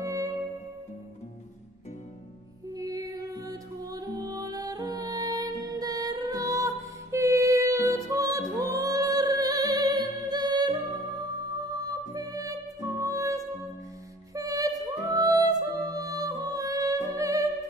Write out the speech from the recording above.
Il tuo dol renderà, il tuo dol renderà pietosa, pietosa.